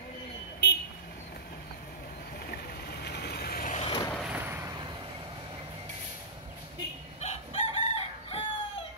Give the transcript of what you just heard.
(no speech)